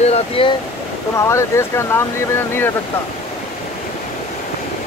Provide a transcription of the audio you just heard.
आती है तो मैं हमारे देश का नाम लिए बिना नहीं रह सकता।